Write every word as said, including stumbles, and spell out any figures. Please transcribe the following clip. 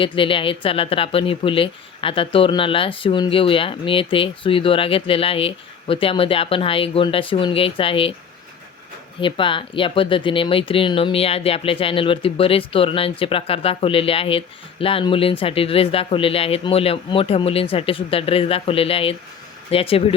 घेतलेले आहेत. चला तर आपण ही फुले आता तोरणाला शिवून घेऊया. मी येथे सुई दोरा घेतलेला आहे व त्यामध्ये आपण हा एक गोंडा शिवून घ्यायचा आहे. हे पहा, या पद्धतीने मैत्रिणींनो, मी आधी आपल्या चॅनलवरती बरेच तोरणांचे प्रकार दाखवलेले आहेत. लहान मुलींसाठी ड्रेस दाखवलेले आहेत, मोल्या मोठ्या मुलींसाठी सुद्धा ड्रेस दाखवलेले आहेत. याचे व्हिडिओ.